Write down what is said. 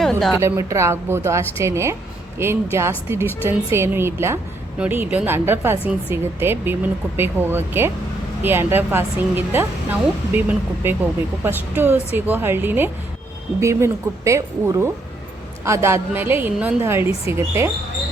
1 kilometre ಆಗ್ಬೋದು ಅಷ್ಟೇ, ಏನು ಜಾಸ್ತಿ ಡಿಸ್ಟೆನ್ಸ್ ಏನೂ ಇಲ್ಲ. ನೋಡಿ, ಇಲ್ಲೊಂದು ಅಂಡರ್ ಪಾಸಿಂಗ್ ಸಿಗುತ್ತೆ ಭೀಮನಕುಪ್ಪೆಗೆ ಹೋಗೋಕ್ಕೆ. ಈ ಅಂಡರ್ ಪಾಸಿಂಗಿಂದ ನಾವು ಭೀಮನಕುಪ್ಪೆಗೆ ಹೋಗಬೇಕು. ಫಸ್ಟು ಸಿಗೋ ಹಳ್ಳಿನೇ ಭೀಮನಕುಪ್ಪೆ ಊರು. ಅದಾದಮೇಲೆ ಇನ್ನೊಂದು ಹಳ್ಳಿ ಸಿಗುತ್ತೆ.